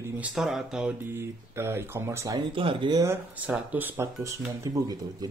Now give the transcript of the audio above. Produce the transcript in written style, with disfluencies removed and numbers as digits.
Di Mi Store atau di e-commerce lain itu harganya 149.000 gitu.